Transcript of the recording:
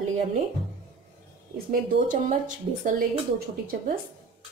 लिया हमने। इसमें 2 चम्मच बेसन लेंगे, 2 छोटी चम्मच।